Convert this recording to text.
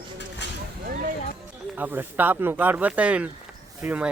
આપણે સ્ટાફનું કાર્ડ બતાવીને ફ્રીમાં.